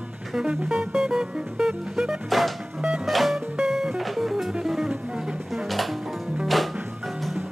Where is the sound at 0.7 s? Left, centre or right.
Centre.